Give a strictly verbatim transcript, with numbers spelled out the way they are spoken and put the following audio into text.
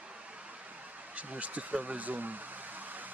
Czyli już cyfrowy zoom.